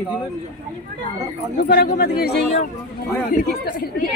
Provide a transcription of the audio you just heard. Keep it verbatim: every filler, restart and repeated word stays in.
ऊपर को मत गिर जाइयो।